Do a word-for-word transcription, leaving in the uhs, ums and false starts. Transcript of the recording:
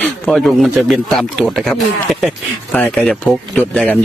เพราะยุงมันจะบินตามตูดนะครับ ใช่ก็จะพกจุดยากัน